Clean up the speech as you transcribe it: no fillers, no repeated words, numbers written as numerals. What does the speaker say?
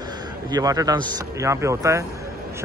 ये water dance यहाँ पे होता है।